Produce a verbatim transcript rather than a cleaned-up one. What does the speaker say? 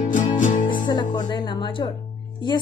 Este es el acorde de la mayor. Y